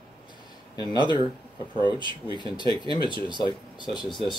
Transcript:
In another approach, we can take images such as this.